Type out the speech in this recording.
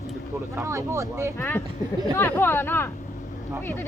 โทรศัพท์ มันน้อยโพดติ ฮะน้อยโพดแล้วเนาะ เนาะ มีตัว